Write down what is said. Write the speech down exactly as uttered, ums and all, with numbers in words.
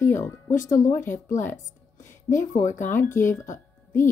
Field, which the Lord hath blessed. Therefore God give thee.